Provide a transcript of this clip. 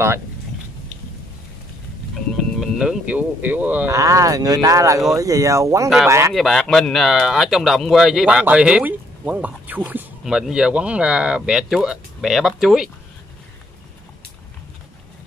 Lại mình nướng kiểu người ta là gọi cái gì quấn với bạc. Quấn với bạc, mình ở trong đồng quê với bạc hơi hiếm. Quấn bắp chuối. Mình giờ quấn bẹ chuối, bẹ bắp chuối.